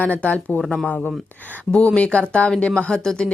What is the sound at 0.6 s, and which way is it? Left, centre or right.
Speech, centre.